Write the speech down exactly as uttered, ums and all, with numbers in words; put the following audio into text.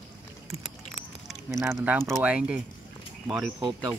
មានណាដណ្ដើមប្រូឯងទេបរិភោគទៅ។